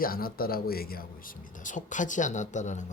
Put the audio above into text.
않았다라고 얘기하고 있습니다. 속하지 않았다라는.